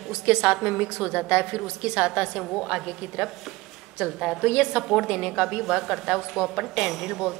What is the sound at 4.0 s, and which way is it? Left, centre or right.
A woman's voice, centre.